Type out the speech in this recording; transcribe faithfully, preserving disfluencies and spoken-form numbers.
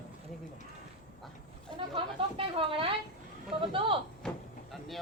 อันนี้คือ เอาของมาตกแต่งห้องอะไรเปิดประตู อันเดียว